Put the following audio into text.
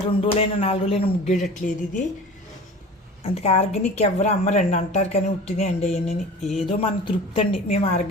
2 రోజులైనా 4 రోజులైనా ముగ్గేటట్లేదు ఇది. అందుకే ఆర్గానిక్ ఎవరు అమ్మరండి అంటారు, కానీ ఉట్టిదే అండి అవన్నీ. ఏదో మన తృప్తి అండి. మేము.